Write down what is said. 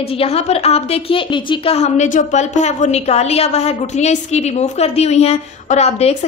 जी यहाँ पर आप देखिए लीची का हमने जो पल्प है वो निकाल लिया हुआ है, गुठलियाँ इसकी रिमूव कर दी हुई हैं और आप देख सकते।